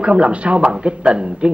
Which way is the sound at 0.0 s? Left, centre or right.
Right.